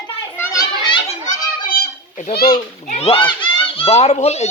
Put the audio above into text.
এটা তো ভার্ব হল।